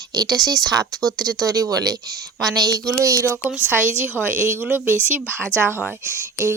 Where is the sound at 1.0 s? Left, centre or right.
Centre.